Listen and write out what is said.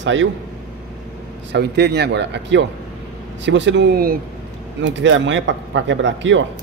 Saiu? Saiu inteirinho agora. Aqui, ó. Se você não tiver a manha pra quebrar aqui, ó.